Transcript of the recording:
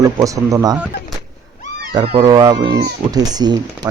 পছন্দ না, তারপরও আমি উঠেছি।